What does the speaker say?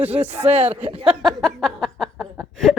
Режисер. Я дурна.